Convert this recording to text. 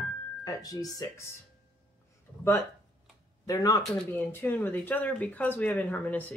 at G6. But they're not going to be in tune with each other because we have inharmonicity.